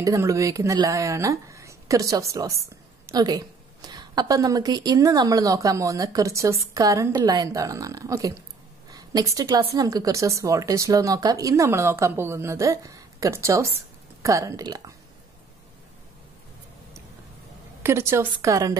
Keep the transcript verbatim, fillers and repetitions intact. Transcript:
നമ്മൾ ഉപയോഗിക്കുന്ന ലാ ആണ് Kirchhoff's loss. Okay, അപ്പം നമുക്ക് ഇന്ന് നമ്മൾ നോക്കാൻ പോകുന്നത് Kirchhoff's current law എന്താണെന്നാണ്. ഓക്കെ, നെക്സ്റ്റ് ക്ലാസ്സിൽ നമുക്ക് Kirchhoff's voltage law നോക്കാം. ഇന്ന് നമ്മൾ നോക്കാൻ പോകുന്നത് Kirchhoff's current law. Kirchhoff's current.